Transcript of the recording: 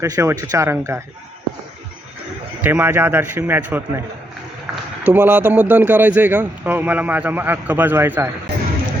शेवटचे चार अंक आहेत, ते माझ्या आधारशी मॅच होत नाही. तुम्हाला आता मतदान करायचं आहे का? हो, मला माझा हक्क बजवायचा आहे.